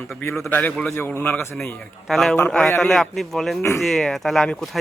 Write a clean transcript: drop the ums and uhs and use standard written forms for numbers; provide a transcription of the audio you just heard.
তো বিএলও তো ডাইরেক্ট বললো যে ওনার কাছে নেই আর কি। তাহলে আপনি বলেন যে তাহলে আমি কোথায়।